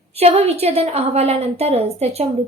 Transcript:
शवविच्छेदन अहवालानंतरच त्याच्या मृत्यू.